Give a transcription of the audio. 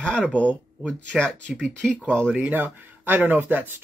Compatible with ChatGPT quality. Now, I don't know if that's